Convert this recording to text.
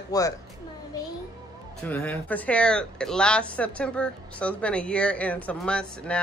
What? Mommy. 2.5. His hair last September, so it's been a year and some months now.